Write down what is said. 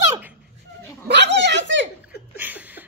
भागो यहाँ से।